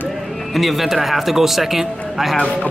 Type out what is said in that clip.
In the event that I have to go second, I have a